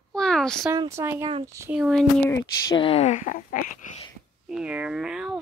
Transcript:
Well, since I got you in your chair, your mouth.